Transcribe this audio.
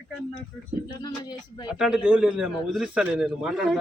ఎట్లనన్నా చేసి బయటికి అట్లాంటిది ఏం లేదు అమ్మా, వదిలిస్తాలే నేను మాట్లాడతా.